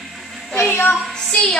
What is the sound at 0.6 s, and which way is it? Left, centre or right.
Child singing, left.